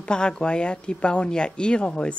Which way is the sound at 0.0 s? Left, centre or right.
Centre.